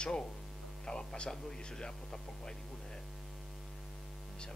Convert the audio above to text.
Estaban pasando y eso ya pues tampoco hay ninguna.